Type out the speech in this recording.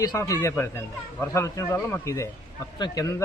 ఈ సంవత్సరం ఇదే పరిస్థితి అండి. వర్షాలు వచ్చిన వల్ల మాకు ఇదే మొత్తం కింద.